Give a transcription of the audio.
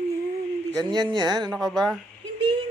Yan, hindi Ganyan yan. Ano ka ba? Hindi.